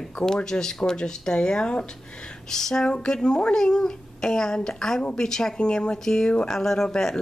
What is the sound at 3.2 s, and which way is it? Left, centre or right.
A woman's voice, left.